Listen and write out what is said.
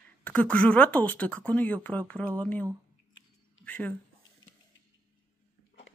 Такая кожура толстая, как он ее проломил. Вообще.